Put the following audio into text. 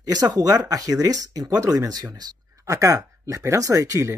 Es a jugar ajedrez en cuatro dimensiones. Acá, la esperanza de Chile.